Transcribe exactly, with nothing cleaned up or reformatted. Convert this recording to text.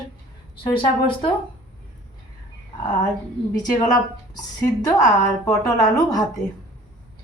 সরিষা পোস্ত আর বিচে কলা সিদ্ধ আর পটল আলু ভাতে।